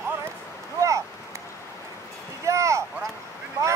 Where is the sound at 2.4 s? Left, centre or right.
Right.